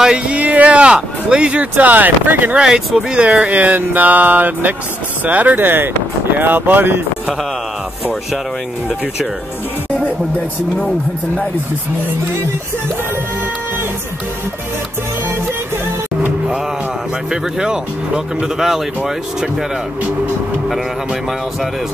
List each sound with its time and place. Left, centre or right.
0.0 s speech: centre; by 2.5 s right
2.5 s speech: centre; by 7.0 s right
17.3 s speech: centre
20.6 s speech: centre